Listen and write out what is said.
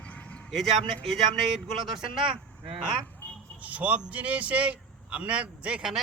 এই যে আপনি ইটগুলো ধরছেন না, হ্যাঁ, সব জিনিসই আপনার যেখানে।